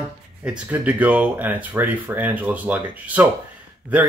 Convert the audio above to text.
It's good to go and it's ready for Angela's luggage. So there.